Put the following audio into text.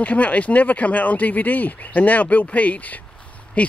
Come out. It's never come out on DVD. And now Bill Peach, he's